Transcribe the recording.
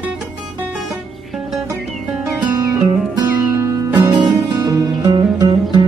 (no speech)